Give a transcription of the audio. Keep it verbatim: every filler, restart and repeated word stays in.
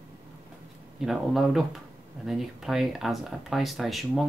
You know, it'll load up, and then you can play it as a PlayStation one.